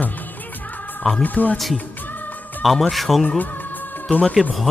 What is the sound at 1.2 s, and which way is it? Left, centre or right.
Speech, left.